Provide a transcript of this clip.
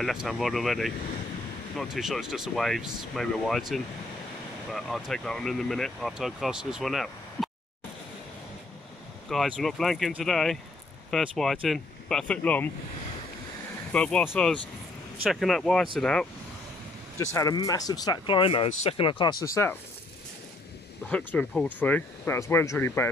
Left hand rod already. Not too sure, it's just the waves, maybe a whiting, but I'll take that one in a minute after I cast this one out. Guys, we're not blanking today. First whiting, about a foot long. But whilst I was checking that whiting out, just had a massive slack line though. The second I cast this out, the hook's been pulled through. That was well and truly bent.